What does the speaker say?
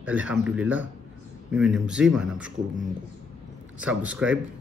Alhamdulillah, mimi ni mzima, namshukuru Mungu. Subscribe.